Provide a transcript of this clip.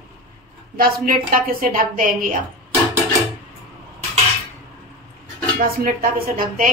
10 minute तक इसे ढक देंगे। अब 10 मिनट तक इसे ढक देंगे।